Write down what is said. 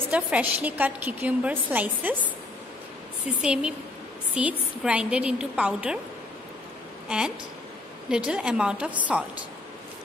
The freshly cut cucumber slices, sesame seeds grinded into powder and little amount of salt.